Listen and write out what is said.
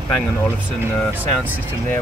Bang & Olufsen sound system there.